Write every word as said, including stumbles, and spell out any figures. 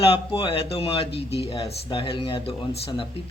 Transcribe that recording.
Po eto mga D D S dahil nga doon sa napipi